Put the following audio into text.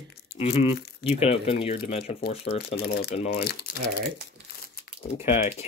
Mm-hmm. You can open your Dimension Force first, and then I'll open mine. All right. Okay.